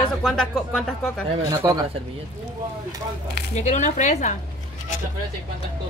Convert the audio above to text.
Eso, ¿cuántas cocas? Una coca. Yo quiero una fresa. ¿Cuántas fresas y cuántas cocas?